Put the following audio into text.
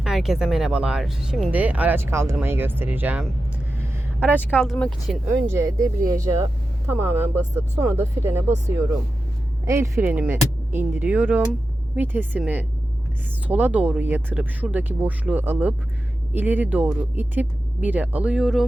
Herkese merhabalar. Şimdi araç kaldırmayı göstereceğim. Araç kaldırmak için önce debriyaja tamamen basıp sonra da frene basıyorum. El frenimi indiriyorum. Vitesimi sola doğru yatırıp şuradaki boşluğu alıp ileri doğru itip 1'e alıyorum.